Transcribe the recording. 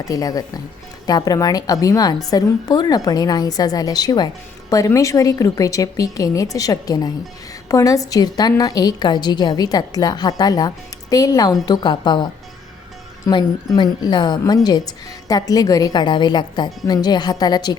हाती लागत नाही. त्याप्रमाणे अभिमान संपूर्णपणे नाहीसा झाल्याशिवाय परमेश्वरी कृपेचे पीक येणेच शक्य नाही. फणस चिरताना एक काळजी घ्यावी, त्यातला हाताला तेल लावून तो कापावा, म्हणजेच त्यातले गरे काढावे लागतात, म्हणजे हाताला.